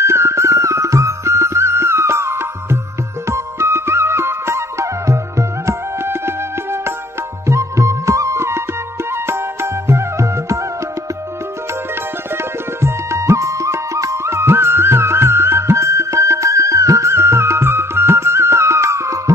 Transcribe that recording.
(no speech)